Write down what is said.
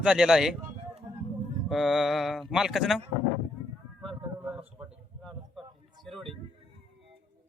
झालेला आहे. मालकाचं नाव? शिरोडी.